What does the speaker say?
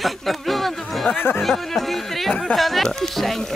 Ne obljubiam, da bom eno dnevu naredil trebu, a ne? Še enkrat.